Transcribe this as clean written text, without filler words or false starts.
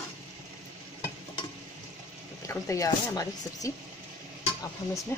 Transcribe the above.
बिल्कुल तैयार है हमारी सब्ज़ी। अब हम इसमें।